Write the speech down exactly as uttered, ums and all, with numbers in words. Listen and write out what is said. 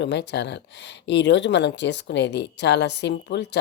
To my channel. ఈరోజు మనం చేసుకునేది చాలా సింపుల్.